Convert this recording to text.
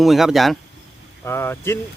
ครับอาจารย์ จิ้น